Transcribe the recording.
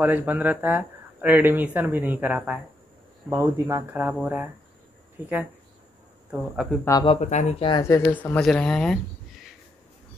College बंद रहता है और एडमिशन भी नहीं करा पाए, बहुत दिमाग ख़राब हो रहा है। ठीक है, तो अभी बाबा पता नहीं क्या ऐसे ऐसे समझ रहे हैं।